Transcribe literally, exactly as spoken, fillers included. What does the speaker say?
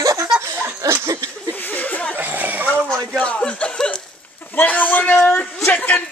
Oh my god. Winner, winner, chicken.